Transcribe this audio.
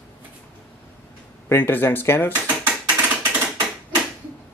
Printers and scanners.